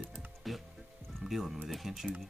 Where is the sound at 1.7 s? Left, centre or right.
Centre.